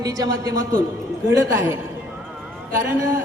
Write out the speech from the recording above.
च्या माध्यमातून घडत आहे. कारण.